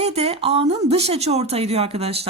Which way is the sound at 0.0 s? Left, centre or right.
Centre.